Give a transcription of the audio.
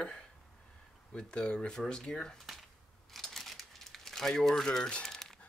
With the reverse gear. I ordered